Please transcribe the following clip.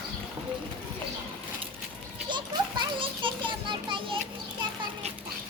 কে খুব ভালো লাগতেছে আমার পায়ে চাপানোটা।